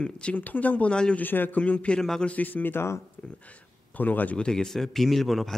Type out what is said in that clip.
지금 통장 번호 알려주셔야 금융피해를 막을 수 있습니다. 번호 가지고 되겠어요? 비밀번호.